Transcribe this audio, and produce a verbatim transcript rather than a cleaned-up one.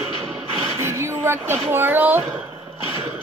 Did you wreck the portal?